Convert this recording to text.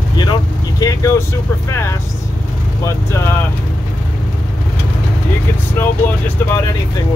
You can't go super fast, but you can snowblow just about anything.